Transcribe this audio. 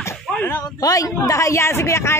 Hoy, daya si Kuya.